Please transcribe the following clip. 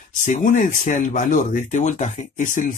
Según sea el valor de este voltaje, es el